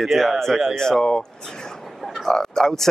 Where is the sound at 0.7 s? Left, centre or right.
Centre.